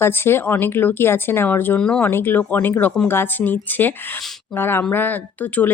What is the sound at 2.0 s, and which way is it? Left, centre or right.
Speech, left.